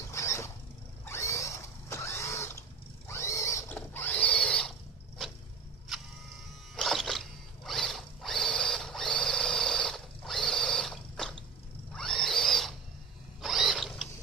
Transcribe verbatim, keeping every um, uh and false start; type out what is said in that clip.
(no speech)